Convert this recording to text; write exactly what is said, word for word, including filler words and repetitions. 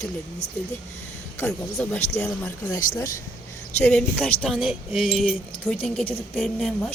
Türlerini istedi. Kargomuza başlayalım arkadaşlar. Şöyle ben birkaç tane e, köyden getirdiklerimden var.